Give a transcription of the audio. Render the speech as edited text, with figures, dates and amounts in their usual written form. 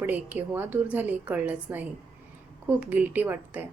कपडे केव्हा दूर झाले कळलंच नाही. खूप गिल्टी वाटतंय.